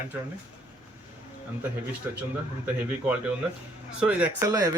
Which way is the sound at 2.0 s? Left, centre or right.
Centre.